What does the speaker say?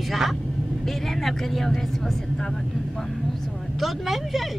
Já? Irene, eu queria ver se você tava com pano nos olhos. Todo do mesmo jeito.